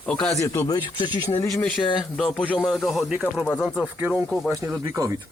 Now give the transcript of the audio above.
Okazję tu być. Przecisnęliśmy się do poziomego chodnika prowadzącego w kierunku właśnie Ludwikowic.